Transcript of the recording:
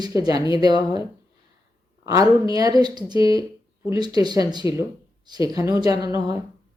জানিয়ে দেওয়া হয়। আরও নিয়ারেস্ট যে পুলিশ স্টেশন ছিল সেখানেও জানানো হয়।